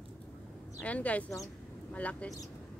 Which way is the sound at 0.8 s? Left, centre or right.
Centre.